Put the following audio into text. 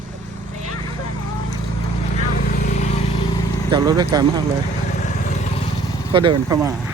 จอดรถไว้ไกลมากเลย ก็เดินเข้ามา